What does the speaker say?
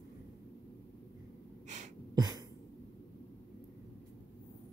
(no speech)